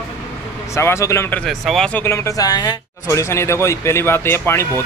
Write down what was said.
125 kilometre से, 125 kilometre से आए हैं। सॉल्यूशन ये देखो, पहली बात तो ये पानी बहुत।